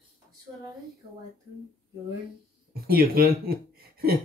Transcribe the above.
Suaranya juga wadon. Yun. Yun.